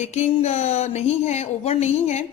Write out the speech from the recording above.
Baking नहीं है, over नहीं है।